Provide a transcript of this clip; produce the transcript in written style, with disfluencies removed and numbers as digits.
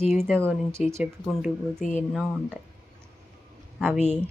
జీవితం గురించి చెప్పుకుంటూ పోతే ఎన్నో ఉంటాయి. అవి.